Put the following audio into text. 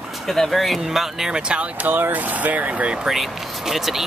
Got that very Mountainair metallic color. It's very, very pretty. And it's an